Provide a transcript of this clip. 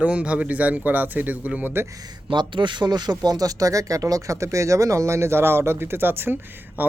দারুণভাবে ডিজাইন করা আছে এই ড্রেসগুলোর মধ্যে। মাত্র 1650 টাকা, ক্যাটালগ সাথে পেয়ে যাবেন। অনলাইনে যারা অর্ডার দিতে চাচ্ছেন।